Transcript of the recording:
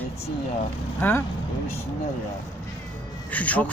Etsin ya. Ha? Bölüşsünler ya. Şu çok.